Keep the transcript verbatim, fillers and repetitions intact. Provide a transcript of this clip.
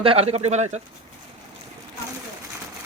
अर्धे कपडे भरा याच्यात.